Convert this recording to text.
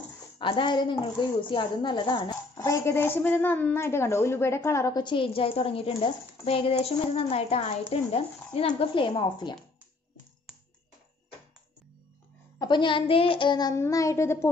അതായാലും നിങ്ങൾക്ക് യൂസ് ചെയ്യാം, അതും നല്ലതാണ്. അപ്പോൾ ഏകദേശം ഇത് നന്നായിട്ട് കണ്ടോ, ഉലുവയുടെ കളറൊക്കെ ചേഞ്ച് ആയി തുടങ്ങിയിട്ടുണ്ട്. അപ്പോൾ ഏകദേശം ഇത് നന്നായിട്ട് ആയിട്ടുണ്ട്. ഇനി നമുക്ക് ഫ്ലെയിം ഓഫ് ചെയ്യാം. അപ്പോൾ ഞാനിത് നന്നായിട്ട് ഇത്